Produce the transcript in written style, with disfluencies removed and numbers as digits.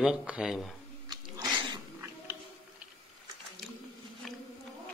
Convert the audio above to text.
ଖାଇବା।